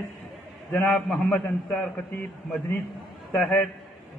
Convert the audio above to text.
जनाब मोहम्मद अंसार खतीब मदनी साहब।